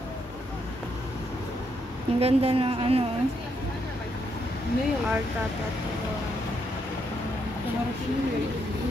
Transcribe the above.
Ang ganda ng ano. Arta Tattoo.